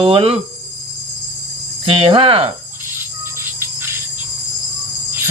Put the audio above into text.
045